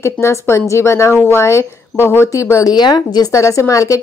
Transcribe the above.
कितना स्पंजी बना हुआ है, बहुत ही बढ़िया। जिस तरह से मार्केट।